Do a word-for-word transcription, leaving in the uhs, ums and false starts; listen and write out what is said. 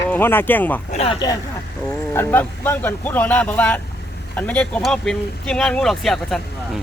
หัวหน้าแก้งบ่ ไม่น่าแจ้งค่ะ โอ้ อันบางบางก่อนคุดของหน้าบอกว่า อันไม่ใช่กบเฮาเป็นทีมงานงูหลอกเสียกว่าซั่น